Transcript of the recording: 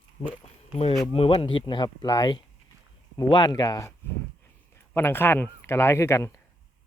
มื้อวันอาทิตย์นะครับ หลาย มื้อวานกะวันอังคารกะหลายคือกัน